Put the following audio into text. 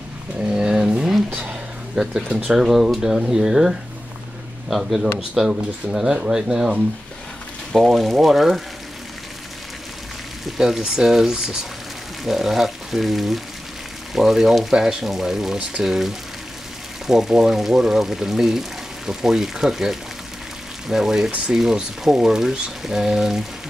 And got the Conservo down here. I'll get it on the stove in just a minute. Right now I'm boiling water because it says that I have to, well, the old-fashioned way was to pour boiling water over the meat before you cook it. That way it seals the pores and